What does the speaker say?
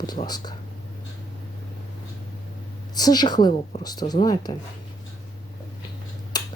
Будь ласка. Це жахливо просто, знаєте.